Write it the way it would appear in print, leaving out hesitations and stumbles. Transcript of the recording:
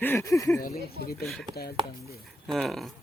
Bowling सगळी त्यांच्यात काय चांगली आहे. हां.